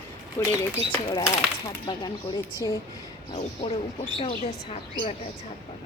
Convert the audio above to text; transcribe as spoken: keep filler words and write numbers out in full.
করে রেখেছে ওরা, ছাদ বাগান করেছে। উপরে উপরটা ওদের ছাদ, পুরাটা ছাদ বাগান।